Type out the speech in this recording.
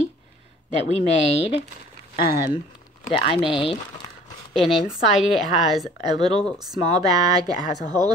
that we made, that I made. And inside it has a little small bag that has a hole.